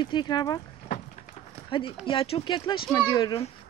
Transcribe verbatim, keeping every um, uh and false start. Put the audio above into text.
Tekrar bak. Hadi ya, çok yaklaşma diyorum.